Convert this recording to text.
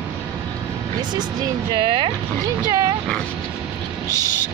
This is Ginger. Ginger! Shh!